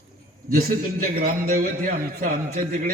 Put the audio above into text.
जसं तुमच्या ग्रामदैवत हे आमच्या तिकडे.